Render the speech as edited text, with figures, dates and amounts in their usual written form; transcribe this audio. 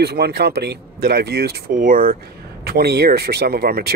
Use one company that I've used for 20 years for some of our material.